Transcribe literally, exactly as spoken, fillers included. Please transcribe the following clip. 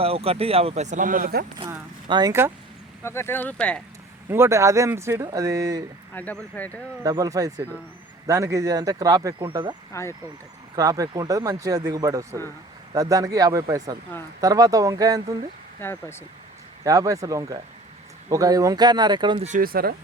ఒకటి యాభై పైసలా మొలక? ఆ, ఇంకా? ఒకటి రూపాయి. ఇంకోటి అదేం సీడు అది? Double five. Double five seed. దానికి ఇది అంటే క్రాప్ ఎక్కువ ఉంటుందా? ఎక్కువ ఉంటుంది. క్రాప్ ఎక్కువ ఉంటుంది, మంచిగా దిగుబడి వస్తుంది. దానికి యాభై పైసలు. తర్వాత వంకాయ ఎంత ఉంది? యాభై పైసలు. యాభై పైసలు వంకాయ. ఒక వంకాయ నార ఎక్కడ ఉంది చూపిస్తారా?